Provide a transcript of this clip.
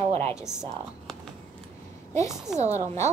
What I just saw. This is a little